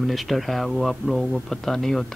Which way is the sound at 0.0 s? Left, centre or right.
Centre.